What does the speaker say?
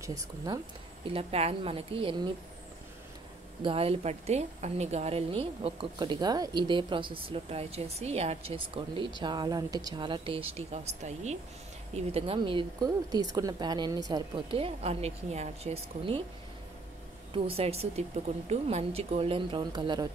చేసుకుందాం. ఇలా ప్యాన్ మనకి ఎన్ని గారెలు పడితే అన్ని గారెల్ని ఒక్కొక్కటిగా ఇదే ప్రాసెస్లో ట్రై చేసి యాడ్ చేసుకోండి. చాలా అంటే చాలా టేస్టీగా వస్తాయి. ఈ విధంగా మీకు తీసుకున్న ప్యాన్ ఎన్ని సరిపోతే అన్నిటిని యాడ్ చేసుకొని టూ సైడ్స్ తిప్పుకుంటూ మంచి golden brown colour.